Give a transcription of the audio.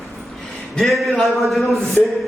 Diğer bir hayvancılığımız ise